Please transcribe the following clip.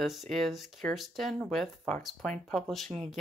This is Kirsten with Fox Point Publishing again.